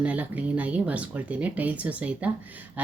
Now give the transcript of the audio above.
ಎಲ್ಲ ಕ್ಲೀನಾಗಿ ಒರೆಸ್ಕೊಳ್ತೀನಿ. ಟೈಲ್ಸು ಸಹಿತ.